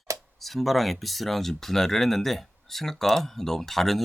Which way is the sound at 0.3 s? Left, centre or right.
Centre.